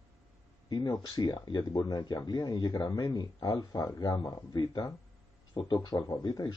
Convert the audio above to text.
Είναι οξεία, γιατί μπορεί να είναι και αμβλία, εγγεγραμμένη ΑΓΒ στο τόξο ΑΒ.